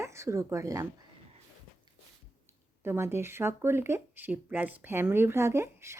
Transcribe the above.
শুরু করলাম। তোমাদের সকলকে শিবরাজ ফ্যামিলি ভ্লগে।